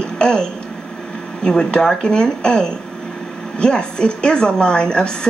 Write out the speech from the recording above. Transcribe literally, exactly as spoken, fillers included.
A. You would darken in A. Yes, it is a line of